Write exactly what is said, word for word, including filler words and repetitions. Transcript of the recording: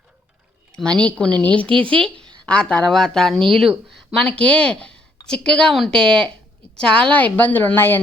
Money కొన్ని నీళ్ళు తీసి ఆ తర్వాత నీళ్ళు మనకి చిక్కగా ఉంటే చాలా ఇబ్బందులు ఉన్నాయి.